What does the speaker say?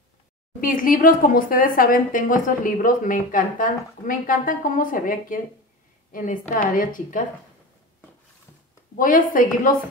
Mis libros, como ustedes saben, tengo estos libros, me encantan cómo se ve aquí en esta área, chicas. Voy a seguirlos.